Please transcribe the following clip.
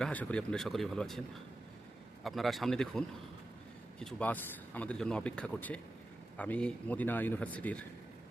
আশা করি আপনারা সকলেই ভালো আছেন। আপনারা সামনে দেখুন, কিছু বাস আমাদের জন্য অপেক্ষা করছে। আমি মদিনা ইউনিভার্সিটির